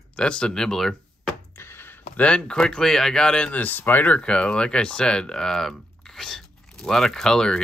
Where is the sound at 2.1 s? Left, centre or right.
Left.